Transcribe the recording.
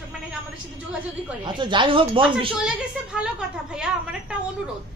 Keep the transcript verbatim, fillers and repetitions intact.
মানে আমাদের সাথে যোগাযোগই করে। আচ্ছা যাই হোক বোন, আচ্ছা চলে গেছে ভালো কথা। ভাইয়া আমার একটা অনুরোধ।